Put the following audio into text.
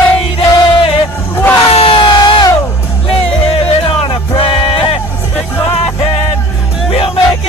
Lady. Whoa! Living on a prayer. Take my hand, we'll make